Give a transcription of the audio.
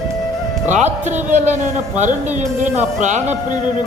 రాత్రి వేళ నేను పరుండి ఉండి నా ప్రాణప్రియుడిని.